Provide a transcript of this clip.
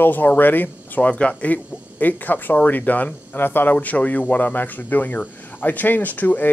Already, so I've got eight cups already done, and I thought I would show you what I'm actually doing here. I changed to a